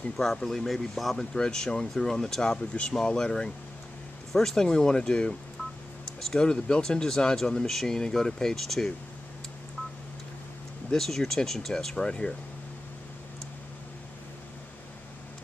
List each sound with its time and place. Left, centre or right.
0.2 s speech: centre
10.9 s speech: centre